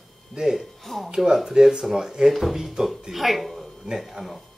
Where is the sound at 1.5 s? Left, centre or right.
Centre.